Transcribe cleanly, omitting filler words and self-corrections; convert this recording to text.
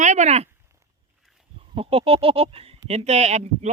อยบ่นะ โอ้โห เห็นแต่อัน